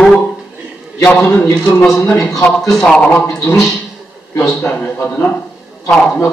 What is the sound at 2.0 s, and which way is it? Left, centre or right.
Speech, left.